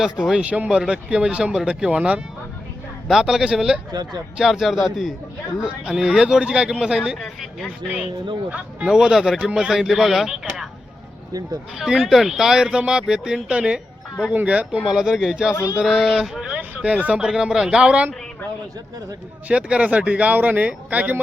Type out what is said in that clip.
जास्त होईल 100% म्हणजे 100% होणार. दाताला कसे म्हणले? चार चार. चार चार दाती. आणि हे जोडीची काय किंमत सांगितली? 90. 90,000 किंमत सांगितली बघा. 3 टन. 3 टन टायरचं माप आहे, 3 टन आहे. बघून घ्या, तुम्हाला जर घ्यायचे असेल तर त्यांचा संपर्क नंबर आहे. गावरान. शेतकऱ्यासाठी. शेतकऱ्यासाठी गावरान आहे. काय किंमत?